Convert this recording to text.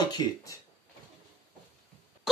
Like it.